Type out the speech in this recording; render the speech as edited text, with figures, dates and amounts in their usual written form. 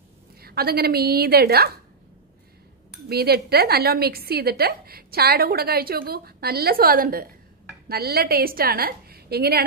അതിങ്ങനെ മീതെ ഇടുക. മീതെ ഇട്ട് നല്ലോണം മിക്സ് ചെയ്തിട്ട് ചായയുടെ കൂടെ കഴിച്ചു നോക്കൂ, നല്ല സ്വാദുണ്ട്, നല്ല ടേസ്റ്റാണ്. ഇങ്ങനെയാണ്.